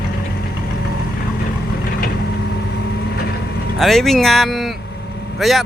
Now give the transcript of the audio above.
อันนี้วิ่งงานระยะ